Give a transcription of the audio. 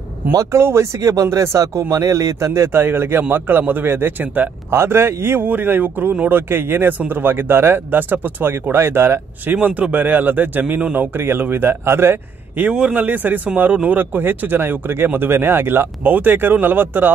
ಮಕ್ಕಳು ವಯಸ್ಸಿಗೆ ಬಂದ್ರೆ ಸಾಕು, ಮನೆಯಲ್ಲಿ ತಂದೆ ತಾಯಿಗಳಿಗೆ ಮಕ್ಕಳ ಮದುವೆಯದೇ ಚಿಂತೆ. ಆದ್ರೆ ಈ ಊರಿನ ಯುವಕರು ನೋಡೋಕೆ ಏನೇ ಸುಂದರವಾಗಿದ್ದಾರೆ, ದಷ್ಟಪುಷ್ಟವಾಗಿ ಕೂಡ ಇದ್ದಾರೆ. ಶ್ರೀಮಂತರು ಬೇರೆ ಅಲ್ಲದೆ ಜಮೀನು, ನೌಕರಿ ಎಲ್ಲವೂ ಇದೆ. ಆದ್ರೆ ಈ ಊರಿನಲ್ಲಿ ಸರಿಸುಮಾರು 100ಕ್ಕೂ ಹೆಚ್ಚು ಜನ ಯುವಕರಿಗೆ ಮದುವೆನೇ ಆಗಿಲ್ಲ. ಬಹುತೇಕರು 40ರ.